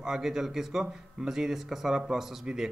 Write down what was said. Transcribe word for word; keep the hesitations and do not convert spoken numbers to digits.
आगे चल के इसको मज़ीद इसका सारा प्रोसेस भी देख।